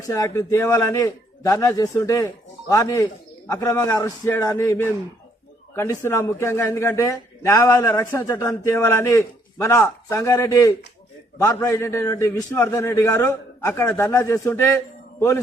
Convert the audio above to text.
Act తేవాలని ధర్నా చేస్తుంటే వారిని అక్రమంగా అరెస్ట్ చేయడాన్ని మేము ఖండిస్తున్నాం. ముఖ్యంగా ఎందుకంటే న్యాయవాదుల రక్షణ చట్టాన్ని తేవాలని మన సంగారెడ్డి బార్ ప్రెసిడెంట్ అయినటువంటి విష్ణువర్ధన్ రెడ్డి గారు అక్కడ ధర్నా చేస్తుంటే పోలీసు.